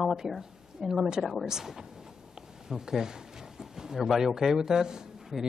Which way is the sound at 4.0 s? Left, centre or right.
Centre.